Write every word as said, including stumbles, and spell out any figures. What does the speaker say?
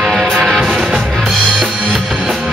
(no speech)